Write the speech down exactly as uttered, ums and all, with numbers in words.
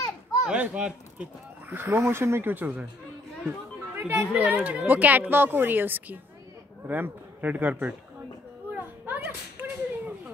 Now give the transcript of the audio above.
ओए बाहर चुप। स्लो मोशन में क्यों चल रहा है? दूसरे वाले। वो कैट वॉक हो रही है उसकी। Ramp, red carpet.